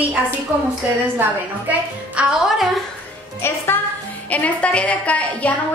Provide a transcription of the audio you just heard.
Así como ustedes la ven, ¿ok? Ahora, en esta área de acá ya no voy